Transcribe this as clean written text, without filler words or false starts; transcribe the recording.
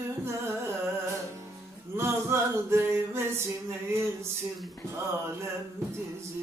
Nazar değmesin, eğilsin alem dizine.